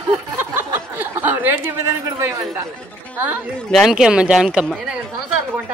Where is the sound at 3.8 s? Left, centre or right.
Centre.